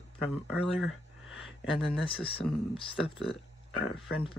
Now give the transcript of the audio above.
from earlier. And then this is some stuff that a friend from